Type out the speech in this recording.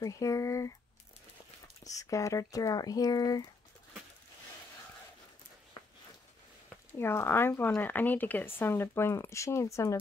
Over here, scattered throughout here. Y'all, I need to get some to bling. She needs some to